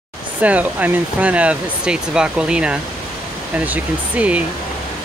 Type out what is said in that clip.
So I'm in front of Estates of Acqualina, and as you can see,